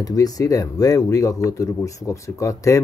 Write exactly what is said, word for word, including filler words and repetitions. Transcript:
We see them? 왜 우리가 그것들을 볼 수가 없을까? Them.